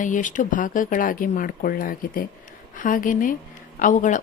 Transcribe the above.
ಎಷ್ಟು ಭಾಗಗಳಾಗಿ ಮಾಡಿಕೊಳ್ಳಲಾಗಿದೆ, ಹಾಗೆಯೇ ಅವುಗಳ.